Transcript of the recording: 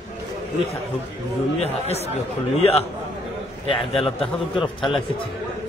Ninka gudoomiyaha xisbiga Kulmiye ah ee cadaalad darradu garab taallaan ka tegey.